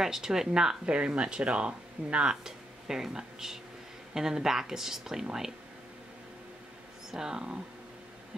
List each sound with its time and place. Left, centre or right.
0.0 s speech: centre
0.8 s speech: right
2.4 s speech: centre
7.1 s speech: centre